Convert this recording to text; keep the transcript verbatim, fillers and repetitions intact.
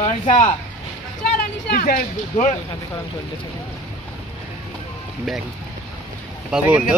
Bag পাগল।